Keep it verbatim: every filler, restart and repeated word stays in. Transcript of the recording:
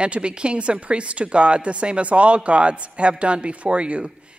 and to be kings and priests to God, the same as all gods have done before you.